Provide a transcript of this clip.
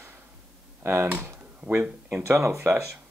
And with internal flash,